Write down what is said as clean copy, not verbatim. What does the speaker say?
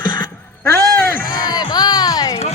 Bye bye.